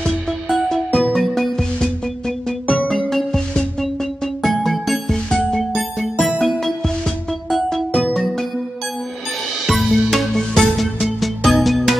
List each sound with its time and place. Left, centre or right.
0.0 s music: centre
9.7 s music: centre